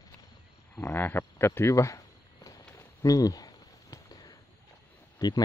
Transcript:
มาครับ ก็ถือว่ามีติดไม้